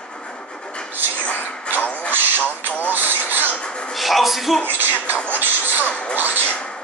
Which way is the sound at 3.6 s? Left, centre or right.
Left.